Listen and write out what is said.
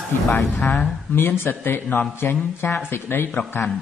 ធិប្បាយថា មានសតិនាំចេញចាកសេចក្តីប្រកាន់។